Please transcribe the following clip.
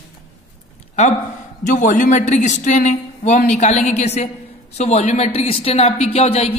अब जो volumetric strain है वो हम निकालेंगे कैसे? सो वॉल्यूमेट्रिक स्ट्रेन आपकी क्या हो जाएगी?